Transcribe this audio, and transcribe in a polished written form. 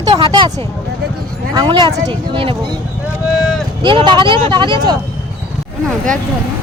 তো হাতে আছে, আঙুলে আছে, ঠিক নিয়ে নেবো। দিয়েছো টাকা? দিয়েছো টাকা? দিয়েছো? না, ব্যাগ ধরো।